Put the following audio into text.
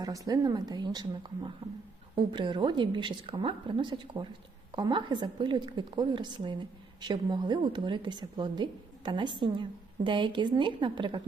Рослинами та іншими комахами. У природі більшість комах приносять користь. Комахи запилюють квіткові рослини, щоб могли утворитися плоди та насіння. Деякі з них, наприклад,